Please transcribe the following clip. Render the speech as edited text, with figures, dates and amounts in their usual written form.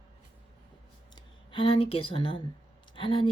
하나님께서는 하나님.